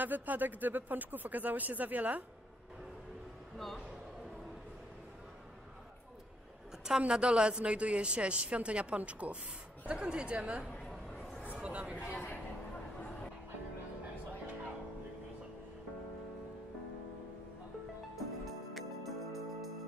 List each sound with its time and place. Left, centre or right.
0.0 s speech: right
3.5 s a man's voice: centre
7.0 s a woman's voice: centre
11.6 s speech: right
12.1 s a man's voice: left
18.1 s music: centre